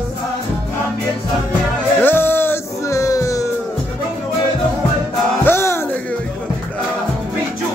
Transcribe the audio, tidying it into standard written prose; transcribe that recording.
También Santiago. ¡Eso! No puedo faltar. ¡Dale que voy a contar!